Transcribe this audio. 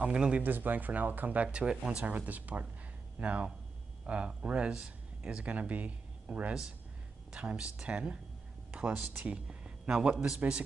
I'm going to leave this blank for now. I'll come back to it once I write this part. Now, res is going to be res times 10 plus t. Now what this basically